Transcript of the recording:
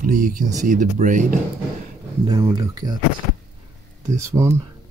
You can see the braid. And then we look at this one.